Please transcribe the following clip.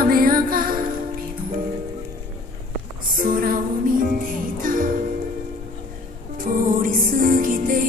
雨上がりの空を見ていた。通り過ぎて。